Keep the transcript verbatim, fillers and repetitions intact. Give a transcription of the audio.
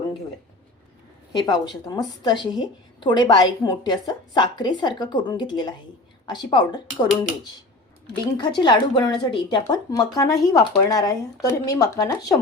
घेऊयात. हे पाहू शकता, मस्त असे हे थोडे बारीक मोठे असं साखरेसारखं करून घेतलेलं आहे. अशी पावडर करून घ्यायची. डिंकाचे लाडू बनवण्यासाठी इथे आपण मखानाही वापरणार आहे. तर मी मखाना शंभर.